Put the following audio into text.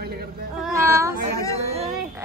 हाँ।